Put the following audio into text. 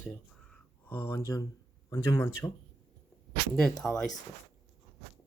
아, 완전 완전 많죠? 근데 다 맛있어.